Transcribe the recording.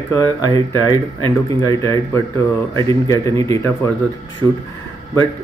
I tried Endoking, I tried, but I didn't get any data for the shoot. But